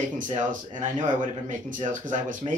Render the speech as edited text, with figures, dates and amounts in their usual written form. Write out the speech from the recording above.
Making sales, and I knew I would have been making sales because I was making.